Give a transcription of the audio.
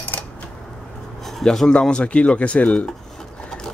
Ya soldamos aquí lo que es el